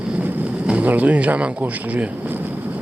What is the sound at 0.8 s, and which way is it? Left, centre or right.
Speech, right.